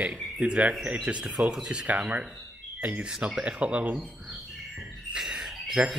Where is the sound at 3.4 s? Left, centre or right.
Right.